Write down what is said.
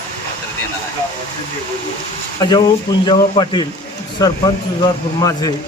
तर देणार आहे. राजाभाऊ पुंजाबा पाटील, सरपंच जुजारपूर माझे.